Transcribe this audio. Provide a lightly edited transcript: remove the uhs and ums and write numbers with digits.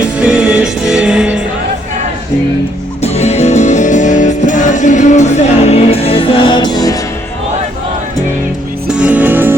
Смішні. Справжнім друзям не забудь.